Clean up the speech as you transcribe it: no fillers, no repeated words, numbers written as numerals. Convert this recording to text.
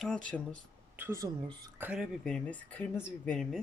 Salçamız, tuzumuz, karabiberimiz, kırmızı biberimiz.